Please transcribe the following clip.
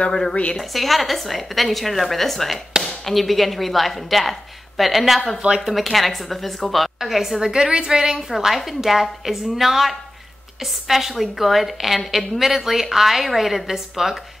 Over to read. So you had it this way, but then you turn it over this way, and you begin to read Life and Death. But enough of like the mechanics of the physical book. Okay, so the Goodreads rating for Life and Death is not especially good, and admittedly, I rated this book